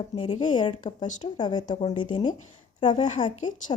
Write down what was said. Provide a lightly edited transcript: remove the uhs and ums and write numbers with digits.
ನೀರಿಗೆ 2 ಕಪ್ಪಷ್ಟು ರವೆ ತೊಗೊಂಡಿದ್ದೀನಿ. ರವೆ ಹಾಕಿ.